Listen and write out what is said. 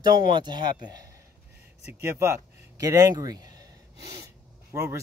Don't want to happen is to give up, get angry, grow.